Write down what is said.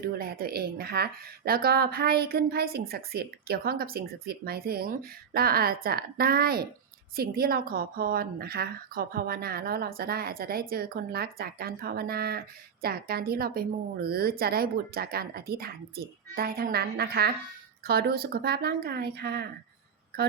ดูแลตัวเองนะคะ แล้วก็ไพ่ขึ้นไพ่สิ่งศักดิ์สิทธิ์เกี่ยวข้องกับสิ่งศักดิ์สิทธิ์หมายถึง เราอาจจะได้สิ่งที่เราขอพรนะคะ ขอภาวนาแล้วเราจะได้อาจจะได้เจอคนรักจากการภาวนา จากการที่เราไปมูหรือจะได้บุตรจากการอธิษฐานจิตได้ทั้งนั้นนะคะ ขอดูสุขภาพร่างกายค่ะ ขอ